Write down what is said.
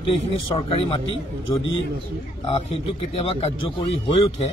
গোটেইখিনি চৰকাৰী মাটি, যদি সেইটো কেতিয়াবা কাৰ্যকৰী হৈ উঠে।